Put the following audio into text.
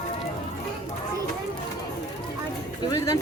இவளுக்கு தான்.